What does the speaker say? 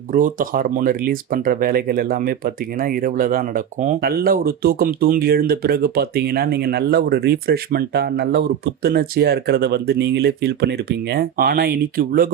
Growth ஹார்மோனை release பண்ற வேலைகள் எல்லாமே பார்த்தீங்கன்னா இரவுல தான் நடக்கும். நல்ல ஒரு தூக்கம் தூங்கி எழுந்த பிறகு பார்த்தீங்கன்னா நீங்க நல்ல ஒரு ரீஃப்ரெஷ்மெண்ட்டா நல்ல ஒரு புத்துணர்ச்சியா இருக்கிறத வந்து நீங்களே ஃபீல் பண்ணிருப்பீங்க. ஆனா இன்னைக்கு உலகம்